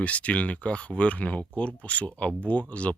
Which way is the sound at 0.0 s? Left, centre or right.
Centre.